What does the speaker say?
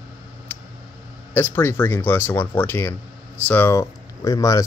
It's pretty freaking close to 114, so we might as